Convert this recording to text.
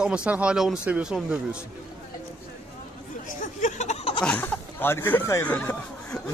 Ama sen hala onu seviyorsun, onu dövüyorsun. Harika bir hikaye bence.